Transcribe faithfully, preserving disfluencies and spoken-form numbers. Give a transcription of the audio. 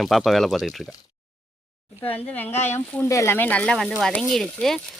என் பாப்பா வேலை பார்த்துக்கிட்டு இருக்கா. இப்போ வந்து வெங்காயம் பூண்டு எல்லாமே நல்லா வந்து வதங்கிடுச்சு.